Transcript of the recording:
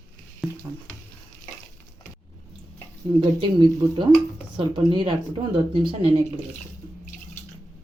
ಹಿಂಗೆ ಗಟ್ಟಿಗೆ ಮಿದ್ಬಿಟ್ಟು ಸ್ವಲ್ಪ ನೀರು ಹಾಕ್ಬಿಟ್ಟು ಒಂದು 10 ನಿಮಿಷ ನೆನೆಗೆ ಬಿಡಬೇಕು.